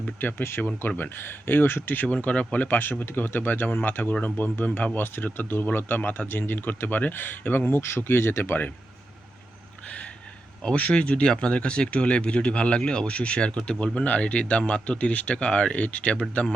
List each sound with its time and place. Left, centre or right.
0.2 s speech: left
2.1 s speech: left
3.1 s speech: left
4.9 s speech: left
7.8 s speech: left
9.8 s a sound: left
10.6 s speech: centre